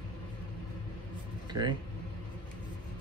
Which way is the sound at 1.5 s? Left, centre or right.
Centre.